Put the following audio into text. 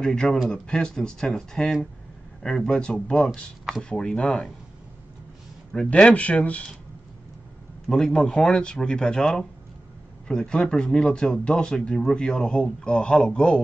Andre Drummond of the Pistons, 10 of 10. Eric Bledsoe, Bucks to 49. Redemptions. Malik Monk, Hornets, rookie patch auto. For the Clippers, Milo Teodosic, the rookie auto hollow gold.